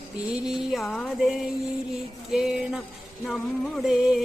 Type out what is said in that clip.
പിരിയാതെ ഇരിക്കണം നമ്മുടെ.